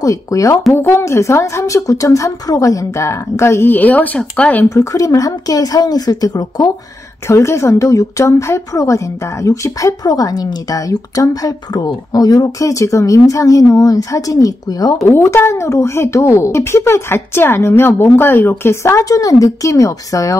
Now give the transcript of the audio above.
있고요. 모공 개선 39.3%가 된다. 그러니까 이 에어샷과 앰플 크림을 함께 사용했을 때 그렇고, 결 개선도 6.8%가 된다. 68%가 아닙니다. 6.8%. 이렇게 지금 임상해놓은 사진이 있고요. 5단으로 해도 피부에 닿지 않으면 뭔가 이렇게 싸주는 느낌이 없어요.